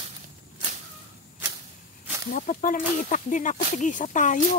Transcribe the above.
Dapat pala may itak din ako, tigisa tayo.